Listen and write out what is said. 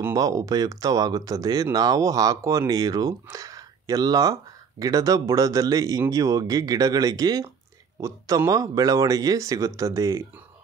ತುಂಬ ಉಪಯುಕ್ತವಾಗುತ್ತದೆ. ನಾವು ಹಾಕುವ ನೀರು ಎಲ್ಲ ಗಿಡದ ಬುಡದಲ್ಲಿ ಇಂಗಿ ಹೋಗಿ ಗಿಡಗಳಿಗೆ ಉತ್ತಮ ಬೆಳವಣಿಗೆ ಸಿಗುತ್ತದೆ.